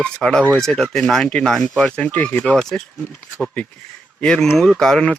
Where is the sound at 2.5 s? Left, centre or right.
Centre.